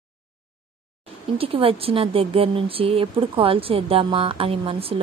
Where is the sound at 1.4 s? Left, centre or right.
Right.